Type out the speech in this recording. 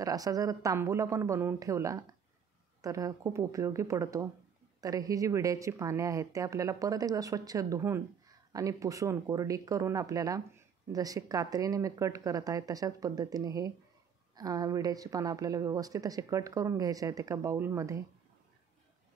तर असा जर तांबूला पण बनवून ठेवला तर खूप उपयोगी पडतो. तर ही जी विड्याची पाने आहेत ते आपल्याला परत एकदा स्वच्छ धुवून आणि पुसून कोरडी करून आपल्याला जशी कात्रीने मी कट करत आहे तशाच पद्धतीने हे विड्याची पानं आपल्याला व्यवस्थित असे कट करून घ्यायचे आहेत एका बाऊलमध्ये.